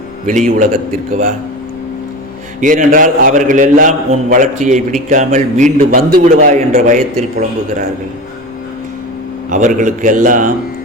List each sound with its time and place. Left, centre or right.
0.3 s a man's voice: right
2.6 s a man's voice: right
9.5 s a man's voice: right